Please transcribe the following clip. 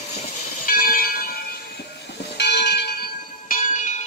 (no speech)